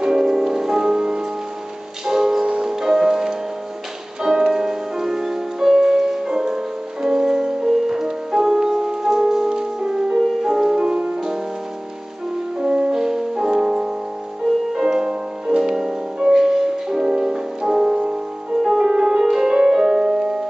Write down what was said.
(no speech)